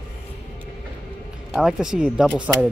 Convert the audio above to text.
I like to see double-sided